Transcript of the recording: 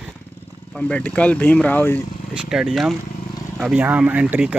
Ambedkar Bhimrao stadium. अब यहाँ हम एंट्री।